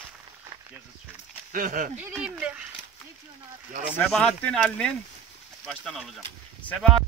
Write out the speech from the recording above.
Gel kız şöyle. Geleyim mi? Sebahattin Ali'nin baştan alacağım. Sebahattin.